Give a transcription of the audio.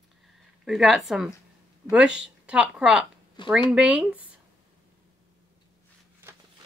We've got some Bush Top Crop green beans.